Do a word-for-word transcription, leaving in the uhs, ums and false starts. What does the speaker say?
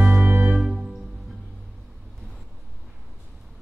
(no speech)